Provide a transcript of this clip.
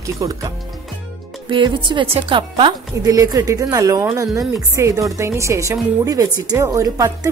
കൊടുക്കാം. വേവിച്ച് വെച്ച കപ്പ ഇതിലേക്ക് ഇട്ടിട്ട് നല്ലോണം ഒന്ന് മിക്സ് ചെയ്ത് കൊടുത്തതിന് ശേഷം മൂടി വെച്ചിട്ട് ഒരു 10